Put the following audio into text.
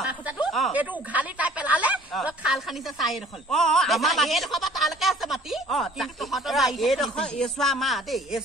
খুটাটো এইটো উঘালি তাই পেলালে, খাল খানিছে চাই এইডোখৰ। আমাৰ মাটি এইডোখৰ পৰা তালৈকে আছে মাটি। কিন্তু তহঁতৰ এইডোখৰ এই চোৱা মা দেই।